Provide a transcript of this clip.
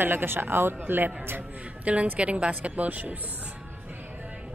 Talaga siya outlet. Dylan's getting basketball shoes.